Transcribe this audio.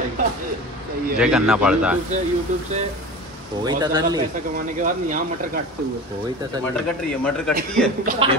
ये करना पड़ता है। यूट्यूब से हो गई तसल्ली। पैसा कमाने के बाद यहाँ मटर काटते हुए। हो गई तसल्ली। मटर कट रही है, मटर कटती है। ये।